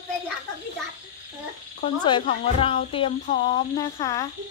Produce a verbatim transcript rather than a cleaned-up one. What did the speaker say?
เป็นอย่างกับพี่ดัด คนสวยของเราเตรียมพร้อมนะคะ